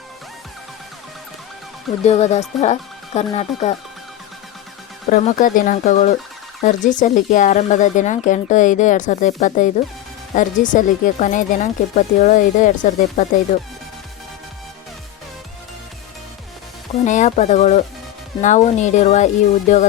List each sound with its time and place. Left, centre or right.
2.0 s speech: centre
5.2 s speech: left
17.1 s speech: centre